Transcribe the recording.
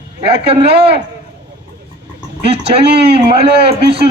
ಯಾಕಂದ್ರೆ ಈ ಚಳಿ, ಮಳೆ, ಬಿಸಿಲು.